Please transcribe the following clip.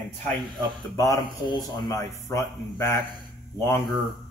And tighten up the bottom poles on my front and back longer